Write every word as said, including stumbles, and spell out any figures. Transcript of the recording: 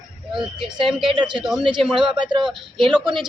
Same cadre છે, તો અમને જે મળવાપાત્ર એ લોકોને.